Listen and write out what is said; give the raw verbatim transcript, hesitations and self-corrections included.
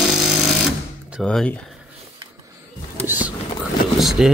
Tie. Just close this.